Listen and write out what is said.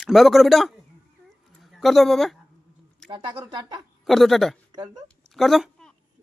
बाबा करो बेटा, कर दो बाबा, टाटा करो, टाटा कर दो, टाटा कर दो, कर दो।